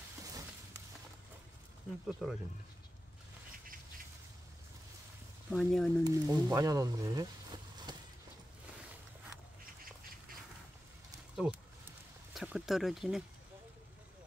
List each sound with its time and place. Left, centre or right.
0.2 s a sound: centre
2.2 s speech: centre
5.5 s speech: centre
6.0 s speech: centre
7.9 s a sound: centre
11.3 s speech: centre